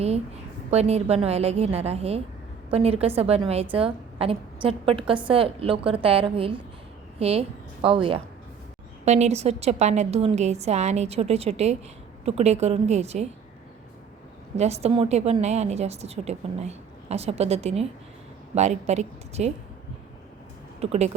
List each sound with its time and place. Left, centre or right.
0.7 s a woman's voice: right
14.5 s a woman's voice: right
20.9 s a woman's voice: right